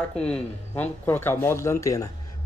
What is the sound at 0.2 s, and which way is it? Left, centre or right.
A man's voice, centre.